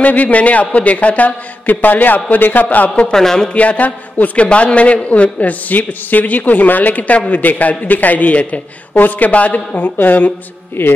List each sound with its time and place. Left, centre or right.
0.0 s a man's voice: left
3.1 s speech: centre
3.5 s a man's voice: left
4.5 s a man's voice: left
9.3 s a man's voice: left
9.8 s a man's voice: left